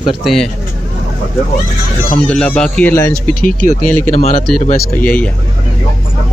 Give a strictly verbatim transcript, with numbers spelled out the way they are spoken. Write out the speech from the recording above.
करते हैं अल्हम्दुलिल्लाह। बाकी एयरलाइंस भी ठीक ही होती हैं, लेकिन हमारा तजुर्बा इसका यही है।